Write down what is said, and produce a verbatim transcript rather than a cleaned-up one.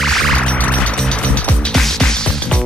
(no speech)